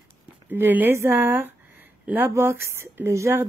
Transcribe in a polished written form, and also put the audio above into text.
Le lézard, la boxe, le jardin.